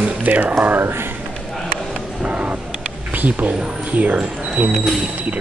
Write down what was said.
There are people here in the theater.